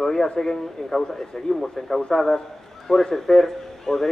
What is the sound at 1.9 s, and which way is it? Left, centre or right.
A man's voice, left.